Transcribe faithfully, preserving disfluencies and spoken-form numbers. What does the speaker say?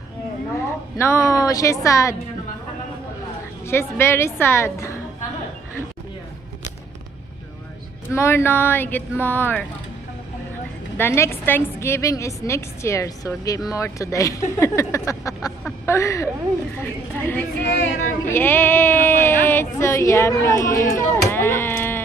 No, she's sad. She's very sad. More, no, get more. The next Thanksgiving is next year, so get more today. Yay! So yummy.